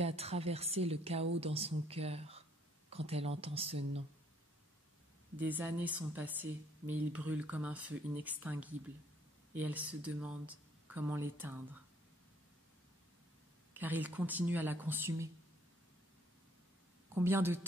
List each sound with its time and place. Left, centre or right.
0.0 s a woman's voice: centre
5.4 s speech: centre
13.7 s speech: centre
17.1 s a woman's voice: centre